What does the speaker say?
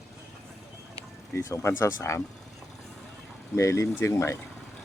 ปี 2023 แม่ริมเจียงใหม่